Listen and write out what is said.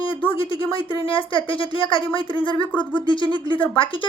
दोघी तिघी मैत्रिणी असतात, त्याच्यातली एखादी मैत्रीण जर विकृत बुद्धीची निघली तर बाकीच्या.